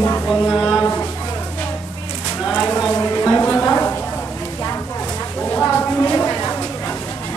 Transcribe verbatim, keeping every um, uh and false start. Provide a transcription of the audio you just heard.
พวงงาม นายมองนายมานัท โอภาสพินิจ